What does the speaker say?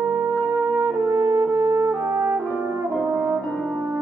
(no speech)